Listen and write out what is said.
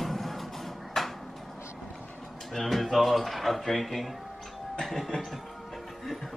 The result of drinking.